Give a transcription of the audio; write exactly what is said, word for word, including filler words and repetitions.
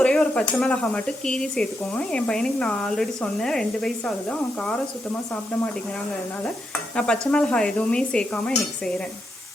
ஒரே ஒரு பச்சை மிளகாய் மட்டும் கீரி சேர்த்துக்கோங்க. என் பையனுக்கு நான் ஆல்ரெடி சொன்னேன், ரெண்டு வயசு ஆகுது, அவன் காரம் சுத்தமாக சாப்பிட மாட்டேங்கிறாங்கிறதுனால நான் பச்சை மிளகாய் எதுவுமே சேர்க்காம இன்றைக்கி செய்கிறேன்.